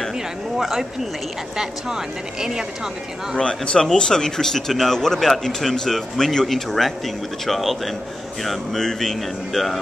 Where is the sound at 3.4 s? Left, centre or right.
Centre.